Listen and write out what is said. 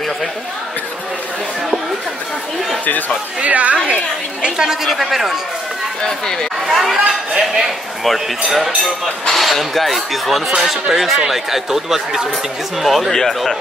This is hot. Mira, Ángel, esta no tiene pepperoni. More pizza. And guy, is one French person. Like I told was be something smaller, you know?